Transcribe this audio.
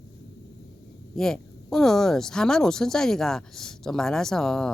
예, 오늘 45,000짜리가 좀 많아서.